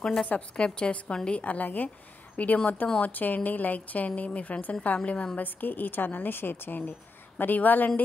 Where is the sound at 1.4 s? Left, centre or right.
Left.